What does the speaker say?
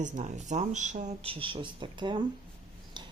Не знаю, замша чи щось таке.